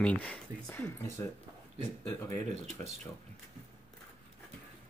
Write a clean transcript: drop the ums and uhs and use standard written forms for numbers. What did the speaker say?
Mean? Please speak. Is it okay, it is a twist to open.